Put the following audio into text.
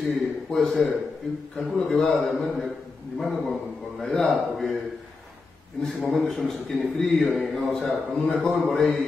Sí, puede ser. Calculo que va de mano con la edad, porque en ese momento yo no sentía ni frío, ni no, o sea, cuando uno es joven por ahí.